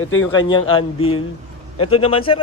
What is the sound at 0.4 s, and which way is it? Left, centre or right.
A man's voice, centre.